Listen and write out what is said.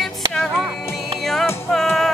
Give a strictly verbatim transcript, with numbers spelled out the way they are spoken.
Tearing me apart.